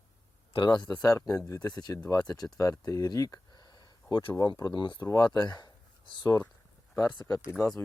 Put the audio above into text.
13 серпня 2024 рік. Хочу вам продемонструвати сорт персика під назвою.